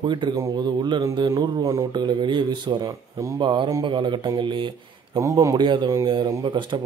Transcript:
போயிட்டு இருக்கும்போது உள்ளேருந்து 100 ரூபா நோட்டுகளை வெளியே வீசுவாராம். ரொம்ப ஆரம்ப காலகட்டங்கள்லேயே ரொம்ப முடியாதவங்க, ரொம்ப கஷ்டப்ப.